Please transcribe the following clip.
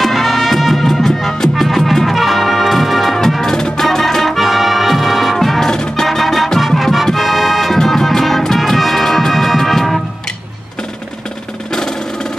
(no speech)